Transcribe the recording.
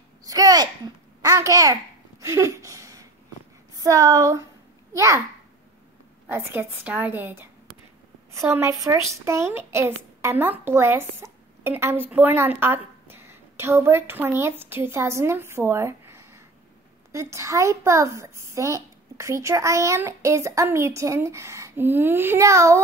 Screw it. I don't care. So, yeah. Let's get started. So my first name is Emma Bliss, and I was born on October 20th, 2004. The type of creature I am is a mutant. No,